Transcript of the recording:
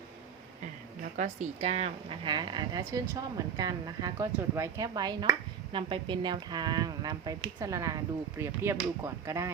แล้วก็ 49 นะคะถ้าชื่นชอบเหมือนกันนะคะ ก็จดไว้แคปไว้เนาะนำไปเป็นแนวทางนำไปพิจารณาดูเปรียบเทียบดูก่อนก็ได้